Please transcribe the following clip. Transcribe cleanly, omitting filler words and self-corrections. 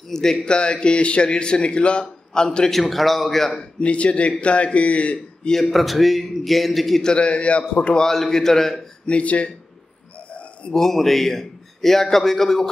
देखता है कि शरीर से निकला, अंतरिक्ष में खड़ा हो गया, नीचे देखता है कि ये पृथ्वी गेंद की तरह या फुटबॉल की तरह नीचे घूम रही है। या कभी कभी वो।